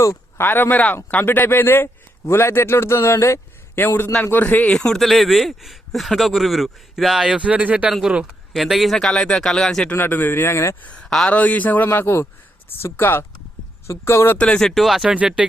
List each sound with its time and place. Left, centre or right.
0.3 s a man's voice: left
3.8 s a man's voice: left
4.9 s a man's voice: centre
8.5 s a man's voice: centre
9.9 s a man's voice: left
11.0 s speech: centre
11.3 s speech: left
11.9 s a man's voice: left
14.3 s a man's voice: centre
14.6 s speech: centre
15.0 s a man's voice: centre